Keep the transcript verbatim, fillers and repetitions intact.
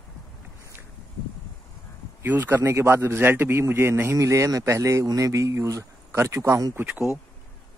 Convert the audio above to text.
Use करने के बाद रिज़ल्ट भी मुझे नहीं मिले हैं। मैं पहले उन्हें भी यूज़ कर चुका हूँ कुछ को।